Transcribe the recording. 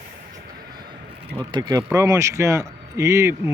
От така промочка. І.